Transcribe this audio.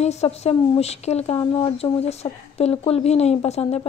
सबसे मुश्किल काम है और जो मुझे सब बिल्कुल भी नहीं पसंद है।